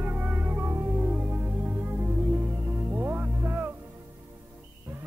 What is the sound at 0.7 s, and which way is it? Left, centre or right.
Music, right.